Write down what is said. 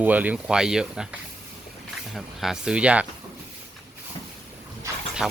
วัวเลี้ยงควายเยอะนะครับ หาซื้อยาก